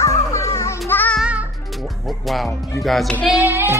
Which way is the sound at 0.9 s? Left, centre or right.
Left.